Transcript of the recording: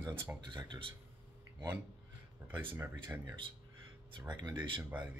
On smoke detectors. One, replace them every 10 years. It's a recommendation by